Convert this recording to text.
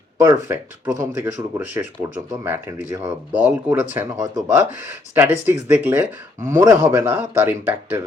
Perfect. প্রথম থেকে শুরু করে শেষ পর্যন্ত ম্যাট হেনরি যেভাবে বল করেছেন, হয়তো বা স্ট্যাটিস্টিক্স দেখলে মনে হবে না তার ইম্প্যাক্টের।